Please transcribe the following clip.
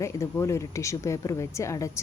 ഇതുപോലൊരു tissue paper വെച്ച് അടച്ച്.